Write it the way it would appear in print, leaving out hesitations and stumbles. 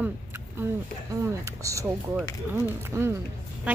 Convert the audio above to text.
So good.